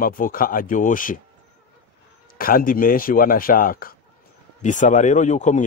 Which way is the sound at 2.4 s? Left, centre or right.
Left.